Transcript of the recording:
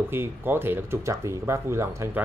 Khi có thể là trục trặc thì các bác vui lòng thanh toán.